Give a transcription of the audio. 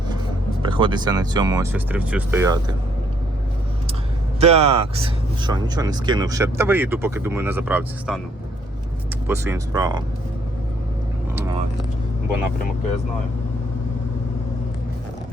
Приходиться на цьому ось острівцю стояти. Так, ну що, нічого не скинув ще. Та виїду, поки, думаю, на заправці стану по своїм справам. От. Бо напрямок то я знаю.